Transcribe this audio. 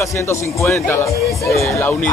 150 la unidad.